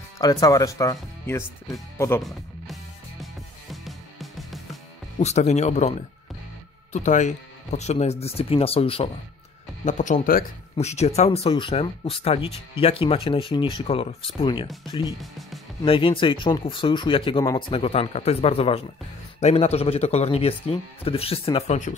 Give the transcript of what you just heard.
Ale cała reszta jest podobna. Ustawienie obrony. Tutaj potrzebna jest dyscyplina sojuszowa. Na początek musicie całym sojuszem ustalić, jaki macie najsilniejszy kolor wspólnie, czyli najwięcej członków sojuszu, jakiego ma mocnego tanka. To jest bardzo ważne. Dajmy na to, że będzie to kolor niebieski, wtedy wszyscy na froncie.